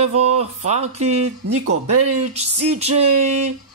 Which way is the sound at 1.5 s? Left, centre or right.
Right.